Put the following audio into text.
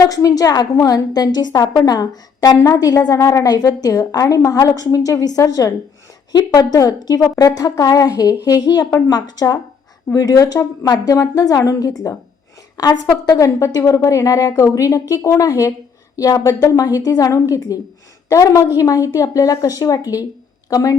महालक्ष्मींचे आगमन, त्यांची स्थापना, त्यांना दिला जाणारा नैवेद्य आणि महालक्ष्मींचे विसर्जन ही पद्धत किंवा प्रथा काय आहे हेही आपण मागच्या व्हिडिओच्या माध्यमातून जाणून घेतलं. आज फक्त गणपतीबरोबर येणाऱ्या गौरी नक्की कोण आहेत याबद्दल माहिती जाणून घेतली. तर मग ही माहिती आपल्याला कशी वाटली कमेंट.